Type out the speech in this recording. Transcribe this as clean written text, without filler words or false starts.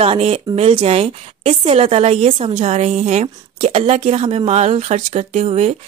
दाने मिल जाएं। इससे अल्लाह ताला ये समझा रहे हैं कि अल्लाह की राह में माल खर्च करते हुए।